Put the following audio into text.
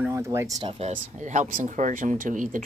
Wondering what the white stuff is. It helps encourage them to eat the